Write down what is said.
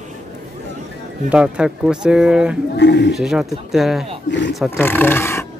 Đào thay cú sư chỉ cho tê tê sao cho cái.